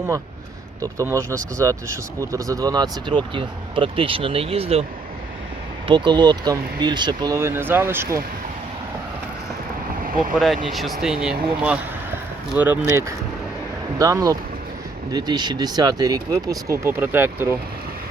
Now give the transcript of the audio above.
Тобто можна сказати, що скутер за 12 років практично не їздив. По колодкам більше половини залишку. По передній частині гума, виробник Dunlop, 2010 рік випуску, по протектору.